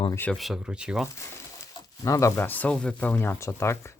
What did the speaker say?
Mi się przewróciło. No dobra, są wypełniacze, tak?